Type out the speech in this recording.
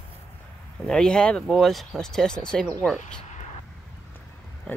And there you have it, boys. Let's test it and see if it works. And